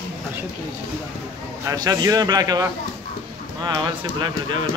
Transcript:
ارشد یه دونه بلاک وا. ما اول سه بلاک رو.